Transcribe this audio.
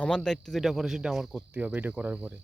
আমার দায়িত্ব যেটা পড়ে সেটা আমার করতেই হবে। এটা করার পরে।